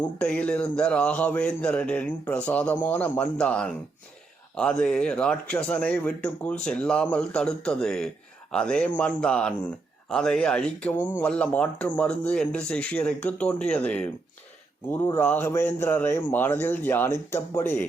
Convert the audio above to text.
மூட்டையில் இருந்த ராகவேந்திரரின் பிரசாதமான மண்தான். அது ராட்சசனை வீட்டுக்குள் செல்லாமல் தடுத்தது. அதே மண்தான் அதை அழிக்கவும் வல்ல மாற்று மருந்து என்று சிஷ்யருக்கு தோன்றியது. குரு ராகவேந்திரரை மனதில் தியானித்தபடி.